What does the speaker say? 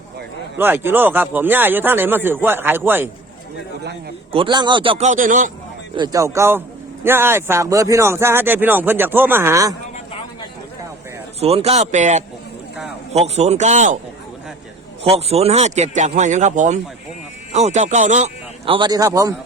100 กิโลครับผมย่าอยู่ทางไหนมาซื้อควายขายควาย กุดลังครับ กดล่างเอาเจ้าเก้าด้วยเนาะเออเจ้าเก้าย่าอ้ายฝากเบอร์พี่น้องซะฮะได้พี่น้องเพิ่นอยากโทรมาหา 098 609 609 6057 6057จากห้อยหยังครับผม หอยพงครับ เอ้าเจ้าเก้าเนาะเอาสวัสดีครับผม